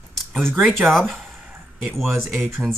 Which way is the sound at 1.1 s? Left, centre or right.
Centre.